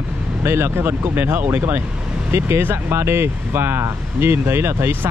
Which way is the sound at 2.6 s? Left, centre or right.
Right.